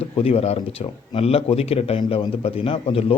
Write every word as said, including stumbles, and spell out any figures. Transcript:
கொதி வர ஆரம்பிச்சிடும். நல்லா கொதிக்கிற டைமில் வந்து பார்த்திங்கன்னா கொஞ்சம் லோ.